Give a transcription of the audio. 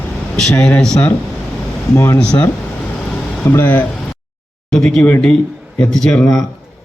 Shairaj sir, Mohan sir, നമ്മുടെ പദ്ധതിക്ക് വേണ്ടി എത്തിച്ചേർന്ന.